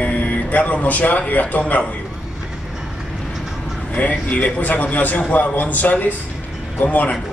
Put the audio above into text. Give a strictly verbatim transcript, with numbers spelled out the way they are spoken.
Carlos Moyá y Gastón Gaudio. Eh, y después a continuación juega González con Mónaco.